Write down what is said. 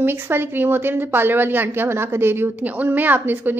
Mix वाली cream होती है ना जो पार्लर वाली आंटियाँ बना कर दे रही होती हैं, उनमें आपने इसको नहीं।